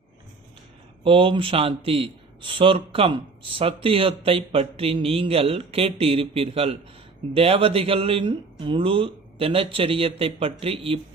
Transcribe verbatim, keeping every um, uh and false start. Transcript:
ஓம் சாந்தி. சொர்க்கம் சத்தியுகத்தை பற்றி நீங்கள் கேட்டு இருப்பீர்கள். தேவதைகளின் முழு தினச்சரியத்தை பற்றி.